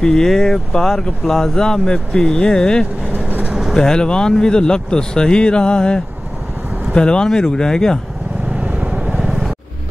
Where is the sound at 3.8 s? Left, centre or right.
Centre.